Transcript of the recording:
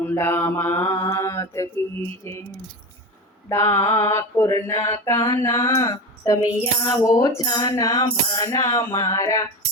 ચામુંડા માત કી જય. ડાકોરના કાના, તમે આવો છાના માના મારા.